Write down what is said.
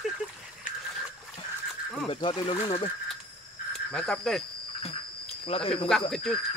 Mantap, guys. Tapi muka kecut.